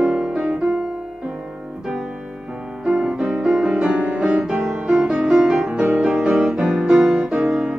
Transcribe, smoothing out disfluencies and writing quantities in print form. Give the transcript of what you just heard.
(no speech)